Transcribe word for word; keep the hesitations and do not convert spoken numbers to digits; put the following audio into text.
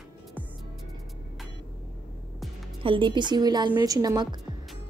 हल्दी, पिसी हुई लाल मिर्च, नमक